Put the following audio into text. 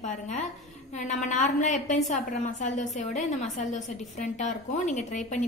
பாருங்கள். நம்ம நார்மலாக எப்பயும் சாப்பிட்ற மசாலா தோசையோட இந்த மசாலா தோசை டிஃப்ரெண்ட்டாக இருக்கும். நீங்கள் ட்ரை பண்ணி.